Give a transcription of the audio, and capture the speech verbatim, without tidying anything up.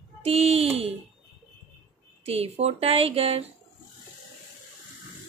T. T for tiger.